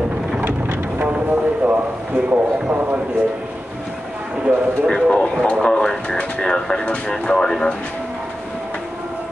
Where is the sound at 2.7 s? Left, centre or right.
Right.